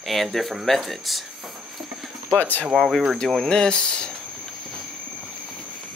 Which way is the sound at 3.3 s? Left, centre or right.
Centre.